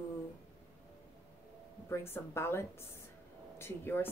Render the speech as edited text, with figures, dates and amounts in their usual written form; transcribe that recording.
Bring some balance to your